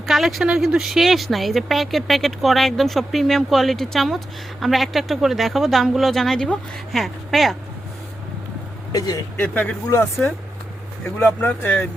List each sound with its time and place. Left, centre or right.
0.0 s speech: centre
8.9 s speech: left
10.0 s speech: left